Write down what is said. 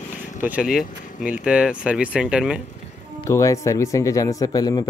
तो चलिए मिलते हैं सर्विस सेंटर में। तो guys, service centre जाने से पहले मैं